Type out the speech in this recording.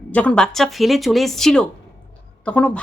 যখন বাচ্চা ফেলে চলে এসেছিল, তখনও।